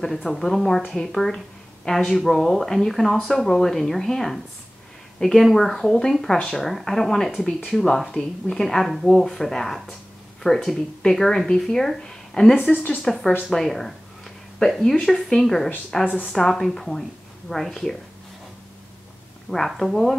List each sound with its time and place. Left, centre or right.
0.0 s a woman's voice: centre
12.6 s speech: left
12.9 s speech: centre
16.1 s speech: left
16.3 s a woman's voice: centre
19.7 s a woman's voice: centre